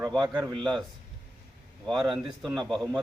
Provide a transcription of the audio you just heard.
Prabhakar villas వారు అందిస్తున్న బహుమతి.